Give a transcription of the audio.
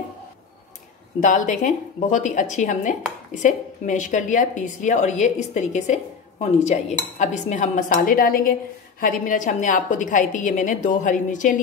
दाल देखें बहुत ही अच्छी हमने इसे मैश कर लिया है, पीस लिया और ये इस तरीके से होनी चाहिए। अब इसमें हम मसाले डालेंगे। हरी मिर्च हमने आपको दिखाई थी, ये मैंने 2 हरी मिर्चें ली।